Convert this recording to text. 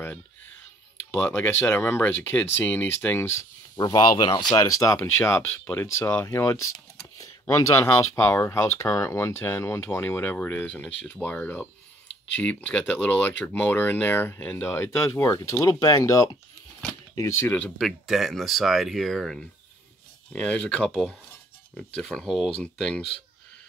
Red. But like I said, I remember as a kid seeing these things revolving outside of Stop and Shops. But it's, you know, it's runs on house power, house current, 110, 120, whatever it is, and it's just wired up. Cheap. It's got that little electric motor in there, and it does work. It's a little banged up. You can see there's a big dent in the side here, and yeah, there's a couple with different holes and things.